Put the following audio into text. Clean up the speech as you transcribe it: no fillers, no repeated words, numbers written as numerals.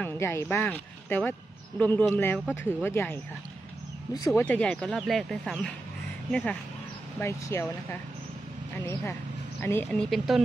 ใหญ่บ้าง แต่ว่ารวมๆแล้วก็ถือว่าใหญ่ค่ะ รู้สึกว่าจะใหญ่กว่ารอบแรกด้วยซ้ำ เนี่ยค่ะ ใบเขียวนะคะ อันนี้ค่ะ อันนี้เป็นต้น